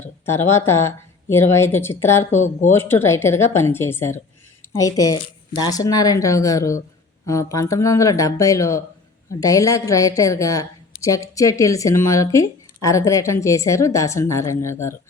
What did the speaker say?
తర్వాత 25 చిత్రాలకు గోస్ట్ రైటర్గా పనిచేశారు. అయితే దాసరి నారాయణరావు గారు 1970లో డైలాగ్ రైటర్గా జగజ్జటిల్ సినిమాలకి అరంగేట్రం చేశారు దాసరి నారాయణరావు గారు.